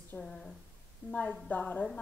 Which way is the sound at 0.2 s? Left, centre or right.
Centre.